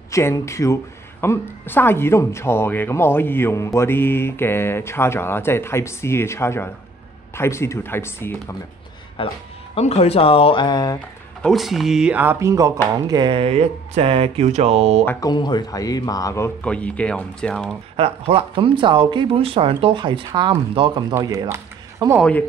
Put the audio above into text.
Gen 2。咁32都唔錯嘅，咁我可以用嗰啲嘅 charger 啦，即係 Type C 嘅 charger，Type C to Type C 咁樣，係啦。咁佢就好似阿邊個講嘅一隻叫做阿公去睇馬嗰個耳機，我唔知啊。係啦，好啦，咁就基本上都係差唔多咁多嘢啦。咁我亦